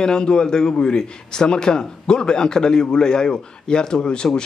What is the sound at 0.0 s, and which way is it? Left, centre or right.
A man's voice, centre.